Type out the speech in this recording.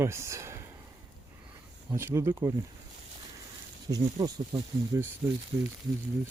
Ось. Бачили, де корінь? Це ж не просто так, він десь, десь, десь, десь, десь.